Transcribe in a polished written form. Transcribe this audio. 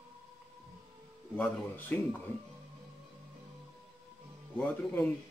4,5, ¿eh? 4 con.